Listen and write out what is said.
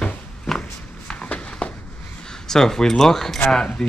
So if we look at the